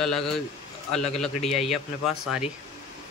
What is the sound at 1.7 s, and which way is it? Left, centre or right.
Speech, centre.